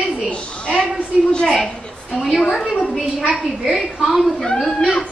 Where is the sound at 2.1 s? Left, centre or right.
Centre.